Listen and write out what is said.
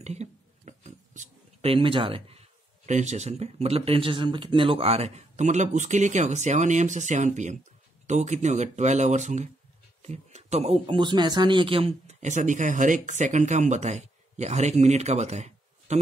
ठीक है, ट्रेन में जा रहे हैं ट्रेन स्टेशन पे, मतलब ट्रेन स्टेशन पे कितने लोग आ रहे हैं, तो मतलब उसके लिए क्या होगा, 7 AM से 7 PM, तो वो कितने हो गए, 12 आवर्स होंगे, ठीक है। तो उसमें ऐसा नहीं है कि हम ऐसा दिखाए हर एक सेकंड का हम बताए या हर एक मिनट का बताए, तो हम।